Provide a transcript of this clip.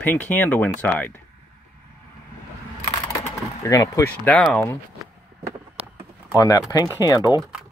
pink handle inside. You're going to push down on that pink handle.